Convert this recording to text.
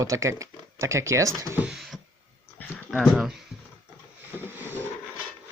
Tak jak jest.